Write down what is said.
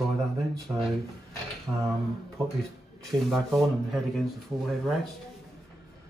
Try that then. So pop your chin back on and head against the forehead rest.